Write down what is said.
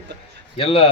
ಎಲ್ಲ.